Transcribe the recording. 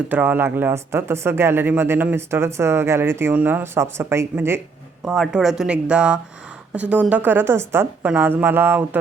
उतरावं लागलं असतं. तसं गॅलरीमध्ये ना मिस्टरच गॅलरीत येऊन ना साफसफाई म्हणजे आठवड्यातून एकदा असं दोनदा करत असतात, पण आज मला.